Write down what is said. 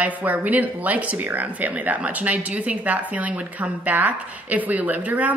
Where we didn't like to be around family that much. And I do think that feeling would come back if we lived around